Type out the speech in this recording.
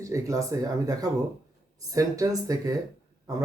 এই ক্লাসে আমি দেখাবো সেন্টেন্স থেকে আমরা।